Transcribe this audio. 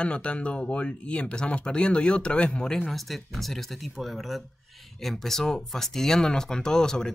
Anotando gol y empezamos perdiendo. Y otra vez Moreno, en serio, este tipo de verdad empezó fastidiándonos con todo, sobre